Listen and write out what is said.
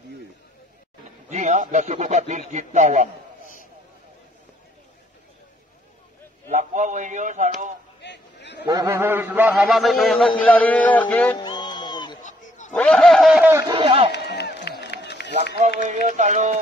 जी हाँ, दर्शकों का दिल जीतता हुआ। लाकवा वॉरियर्स আৰু ओहो, इस बार हवा में दोनों खिलाड़ी और गेंद। ओहो, जी हाँ। लाकवा वॉरियर्स আৰু।